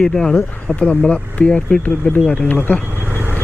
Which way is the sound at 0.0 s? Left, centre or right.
Centre.